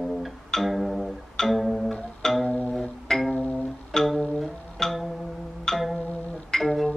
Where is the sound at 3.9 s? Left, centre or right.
Centre.